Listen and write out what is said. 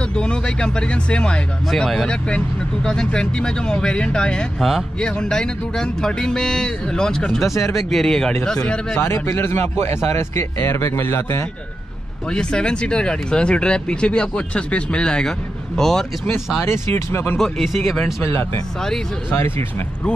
तो दोनों का ही कंपैरिजन सेम आएगा। सेम आएगा। 2020 में जो वेरिएंट आए हैं, हाँ? ये Hyundai ने 2013 में लॉन्च कर 10 एयरबैग दे रही है गाड़ी। सबसे सारे पिलर्स में आपको SRS के एयरबैग मिल जाते हैं। और ये 7 सीटर गाड़ी, 7 सीटर है। पीछे भी आपको अच्छा स्पेस मिल जाएगा। और इसमें सारे सीट्स में अपन को AC के वेंट्स मिल जाते हैं, सारी सीट्स में।